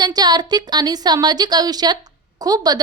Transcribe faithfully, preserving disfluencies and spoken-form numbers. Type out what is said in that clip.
त्यांच्या आर्थिक आणि सामाजिक आयुष्यात खूप बदल.